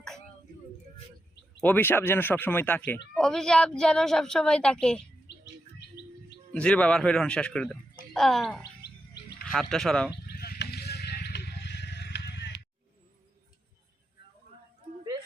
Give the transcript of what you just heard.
অভিশাপ যেন সবসময় তাকে। অভিশাপ যেন সবসময় তাকে। জিরো বাবার হয়ে শেষ করে দাও। হাতটা সরাও।